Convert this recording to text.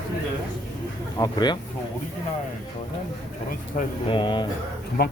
아, 그래요? 저 오리지널 저 햄 저런 스타일로. 어.